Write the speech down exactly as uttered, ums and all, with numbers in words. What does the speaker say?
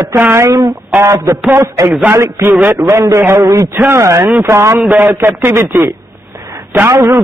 Time of the post-exilic period when they have returned from their captivity. Thousands.